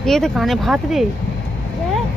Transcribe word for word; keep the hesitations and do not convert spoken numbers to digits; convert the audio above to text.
এই তো কানে ভাত রে।